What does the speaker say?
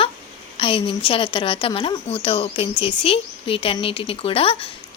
5 నిమిషాల తర్వాత మనం మూత ఓపెన్ చేసి వీటన్నిటిని కూడా.